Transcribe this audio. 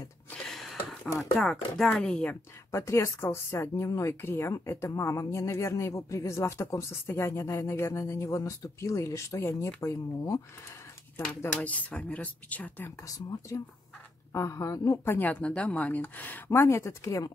Так, далее. Потрескался дневной крем. Это мама мне, наверное, его привезла в таком состоянии. Она, наверное, на него наступила или что, я не пойму. Так, давайте с вами распечатаем, посмотрим. Ага, ну, понятно, да, мамин. Маме этот крем.